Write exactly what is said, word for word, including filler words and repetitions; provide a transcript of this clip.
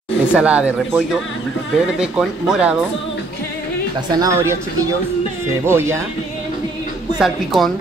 Ensalada de repollo verde con morado. La zanahoria, chiquillos, cebolla, salpicón.